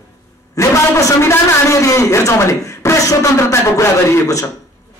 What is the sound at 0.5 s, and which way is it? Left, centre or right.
A man's voice, left.